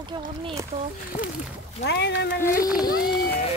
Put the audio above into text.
Qué bonito. Bueno, hermana.